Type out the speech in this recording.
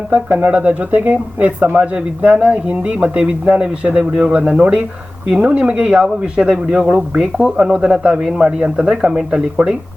ಅಂತ ಕನ್ನಡದ ಜೊತೆಗೆ ಸಮಾಜ ವಿಜ್ಞಾನ, ಹಿಂದಿ ಮತ್ತು ವಿಜ್ಞಾನ ವಿಷಯದ ವಿಡಿಯೋಗಳನ್ನು ನೋಡಿ. ಇನ್ನೂ ನಿಮಗೆ ಯಾವ ವಿಷಯದ ವಿಡಿಯೋಗಳು ಬೇಕು ಅನ್ನೋದನ್ನು ತಾವೇನು ಮಾಡಿ ಅಂತಂದರೆ ಕಮೆಂಟಲ್ಲಿ ಕೊಡಿ.